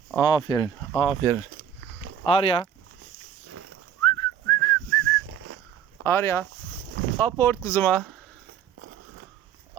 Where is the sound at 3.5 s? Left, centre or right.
Right.